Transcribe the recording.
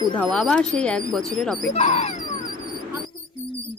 উধাও, আবার সেই এক বছরের অপেক্ষা।